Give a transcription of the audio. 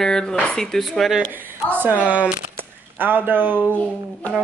Little see-through sweater, some Aldo, I don't